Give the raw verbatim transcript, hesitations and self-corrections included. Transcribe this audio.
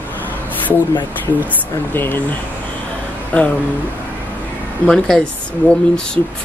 Fold my clothes, and then um, Monica is warming soup.